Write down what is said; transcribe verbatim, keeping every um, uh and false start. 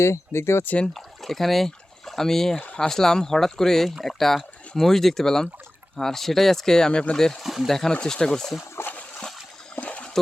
দেখতে পাচ্ছেন, এখানে আমি আসলাম, হঠাৎ করে একটা মহিষ দেখতে পেলাম, আর সেটাই আজকে আমি আপনাদের দেখানোর চেষ্টা করছি। তো।